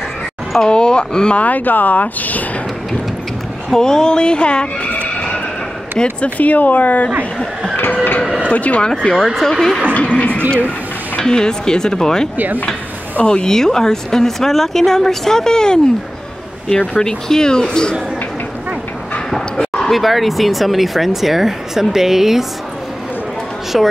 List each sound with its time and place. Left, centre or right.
0.7 s speech: left
1.4 s speech: left
3.7 s speech: centre
6.0 s speech: left
7.7 s a sound: left
8.5 s speech: left
9.0 s speech: centre
9.9 s a sound: left
11.1 s speech: centre
19.3 s bow-wow: centre
19.9 s speech: centre
23.7 s speech: centre